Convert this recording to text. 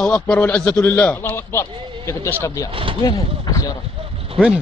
الله أكبر والعزة لله. الله أكبر. لك الدشكه تضيع. وينها؟ السيارة. وينها؟